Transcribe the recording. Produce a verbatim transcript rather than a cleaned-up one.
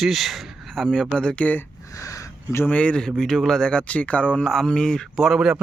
আমি আপনাদেরকে জমির ভিডিওগুলো দেখাচ্ছি, কারণ আমি বরাবরই আপনার।